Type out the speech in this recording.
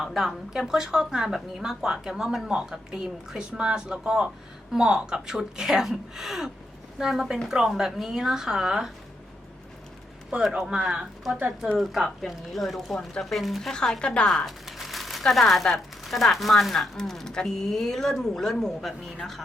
ดำแกมก็ชอบงานแบบนี้มากกว่า แกมว่ามันเหมาะกับธีมคริสต์มาสแล้วก็เหมาะกับชุดแกม ได้มาเป็นกล่องแบบนี้นะคะ เปิดออกมาก็จะเจอกับอย่างนี้เลยทุกคน จะเป็นคล้ายๆกระดาษ กระดาษแบบกระดาษมันอะกระดาษเลือดหมูเลือดหมูแบบนี้นะคะ